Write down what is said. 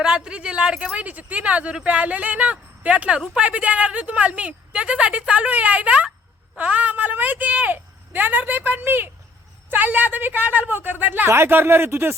रात्री जे लाडक्या बहिणीचे 3000 रुपये आलेले आहे ना, त्यातला रुपये बी देणार नाही तुम्हाला मी. त्याच्यासाठी चालू आहे आई ना. हा, मला माहिती आहे देणार नाही, पण मी चालले आता मी काढाल भोकरदनला. काय करणार आहे तुझे?